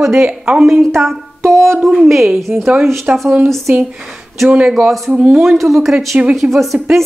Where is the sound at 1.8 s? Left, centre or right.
Centre.